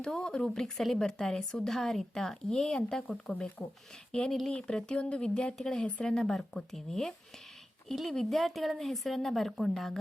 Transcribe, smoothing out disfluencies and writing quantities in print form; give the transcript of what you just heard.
ರೂಬ್ರಿಕ್ಸಲ್ಲಿ ಬರ್ತಾರೆ. ಸುಧಾರಿತ ಎ ಅಂತ ಕೊಟ್ಕೋಬೇಕು. ಏನಿಲ್ಲಿ ಪ್ರತಿಯೊಂದು ವಿದ್ಯಾರ್ಥಿಗಳ ಹೆಸರನ್ನು ಬರ್ಕೋತೀವಿ. ಇಲ್ಲಿ ವಿದ್ಯಾರ್ಥಿಗಳ ಹೆಸರನ್ನು ಬರ್ಕೊಂಡಾಗ.